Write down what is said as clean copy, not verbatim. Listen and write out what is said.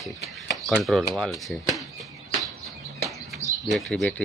Control વાલ છે. Battery.